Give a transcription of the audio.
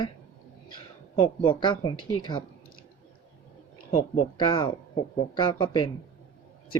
6บวก9คงที่ครับ6บวก9 6บวก9ก็เป็น